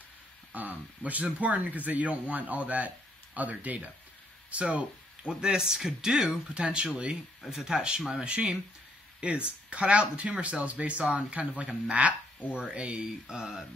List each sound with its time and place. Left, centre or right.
0.5 s speech: right
5.2 s speech: right
6.2 s speech: right
13.3 s speech: centre